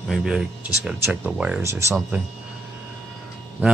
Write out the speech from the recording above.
Maybe I just got to check the wires or something.